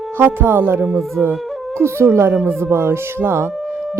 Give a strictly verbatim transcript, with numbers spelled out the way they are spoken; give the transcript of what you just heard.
Hatalarımızı, kusurlarımızı bağışla.